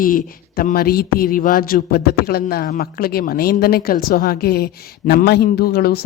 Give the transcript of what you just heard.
ತಮ್ಮ ರೀತಿ ರಿವಾಜು ಪದ್ಧತಿಗಳನ್ನು ಮಕ್ಕಳಿಗೆ ಮನೆಯಿಂದಲೇ ಕಲಿಸೋ ಹಾಗೆ ನಮ್ಮ ಹಿಂದೂಗಳು.